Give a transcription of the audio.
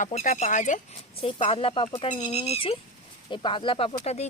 পাঁপড়টা পাওয়া যায়, সেই পাতলা পাঁপড়টা নিয়ে নিয়েছি। এই পাতলা পাঁপড়টা দিয়ে।